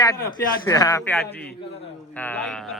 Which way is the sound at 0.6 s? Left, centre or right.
Centre.